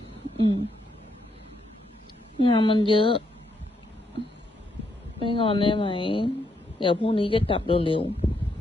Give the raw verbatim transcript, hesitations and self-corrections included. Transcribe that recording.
อืม งานมันเยอะ ไม่งอนได้ไหม เดี๋ยวพรุ่งนี้จะกลับเร็วๆ